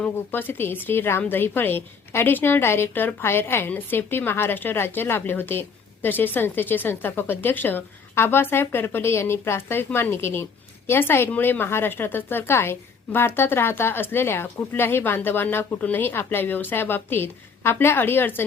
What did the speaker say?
प्रमुख उपस्थिती Shri Ram Dahiphale, Additional Director, Fire and Safety, Maharashtra राज्य लाभले होते. तसेच संस्थेचे संस्थापक अध्यक्ष आबासाहेब टरफले यांनी प्रास्ताविक मांडणी केली. या साईटमुळे महाराष्ट्रातच तर काय, भारतात राहता असलेल्या कुठल्याही बांधवांना कुठूनही आपल्या व्यवसायाबाबतीत आपल्या अडीअडचणी.